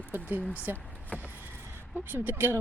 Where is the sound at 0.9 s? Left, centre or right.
Left.